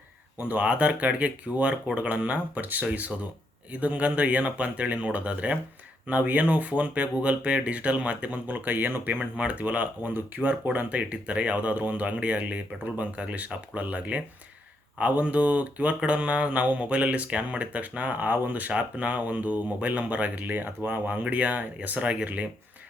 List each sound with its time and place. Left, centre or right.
0.3 s speech: right